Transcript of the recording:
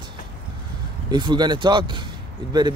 If we're gonna talk, it better.